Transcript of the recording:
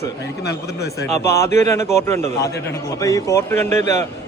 എനിക്ക് 42 വയസ്സായിട്ട്. അപ്പൊ ആദ്യമായിട്ടാണ് കോർട്ട് കണ്ടത്? ആദ്യമായിട്ടാണ്. അപ്പൊ ഈ കോർട്ട് കണ്ട്.